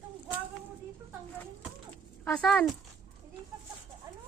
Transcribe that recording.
Itong guava mo dito, tanggalin mo. Asan? Ilipat sa, ano?